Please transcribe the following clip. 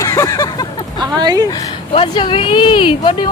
Ay! What should we eat? What do you